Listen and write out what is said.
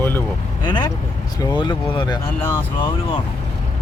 പോ. എങ്ങനെ? സ്ലോയില് പോകുന്ന. നല്ല സ്ലോവിൽ പോകണം.